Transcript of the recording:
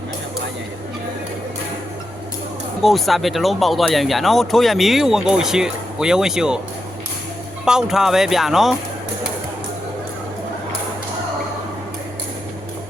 ကိုစာပေတစ်လုံးပေါက်သွားပြန်ပြီဗျာနော်ထိုးရမီဝင်ကိုရှိကိုရဲဝင်းရှိကိုပေါက်ထားပဲဗျာနော်။